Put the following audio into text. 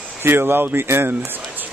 He allowed me in.